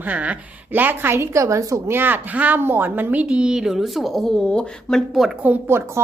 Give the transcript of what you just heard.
หา และใครที่เกิดวันศุกร์เนี่ยถ้าหมอนมันไม่ดีหรือรู้สึกว่าโอ้โหมันปวดคอ